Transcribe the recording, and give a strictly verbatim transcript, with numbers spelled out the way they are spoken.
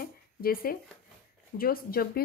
जैसे जो जब भी।